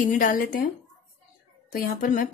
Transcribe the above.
चीनी डाल लेते हैं। तो यहाँ पर मैं